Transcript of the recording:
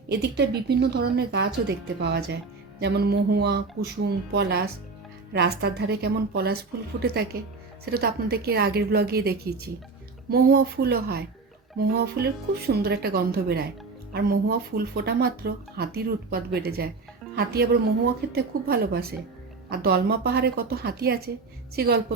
এদিকটা বিভিন্ন ধরনের গাছও দেখতে পাওয়া যায়, যেমন মহুয়া, কুসুম, পলাশ। রাস্তার ধারে কেমন পলাশ ফুল ফুটে থাকে সেটা তো আপনাদেরকে আগের ব্লগেই দেখিয়েছি। মহুয়া ফুলও হয়। মহুয়া ফুলের খুব সুন্দর একটা গন্ধ বেরায়। আর মহুয়া ফুল ফোটা মাত্র হাতির উৎপাত বেড়ে যায়। হাতি আবার মহুয়া খেতে খুব ভালোবাসে। আর দলমা পাহাড়ে কত হাতি আছে সে গল্প।